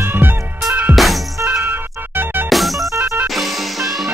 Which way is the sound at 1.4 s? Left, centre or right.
Right.